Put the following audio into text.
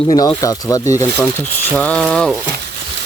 พี่น้องกราบสวัสดีกันตอนเช้าๆ